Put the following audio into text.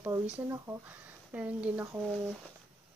Pawisan ako. Meron din akong